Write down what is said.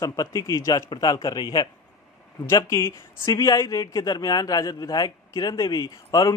संपत्ति की जांच पड़ताल कर रही है। जबकि सीबीआई रेड के दरमियान राजद विधायक किरण देवी और।